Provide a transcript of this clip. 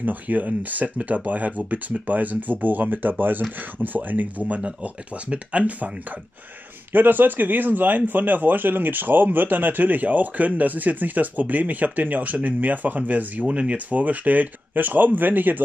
Noch hier ein Set mit dabei hat, wo Bits mit bei sind, wo Bohrer mit dabei sind und vor allen Dingen, wo man dann auch etwas mit anfangen kann. Ja, das soll's gewesen sein von der Vorstellung. Jetzt Schrauben wird er natürlich auch können. Das ist jetzt nicht das Problem. Ich habe den ja auch schon in mehrfachen Versionen jetzt vorgestellt. Ja, Schrauben wende ich jetzt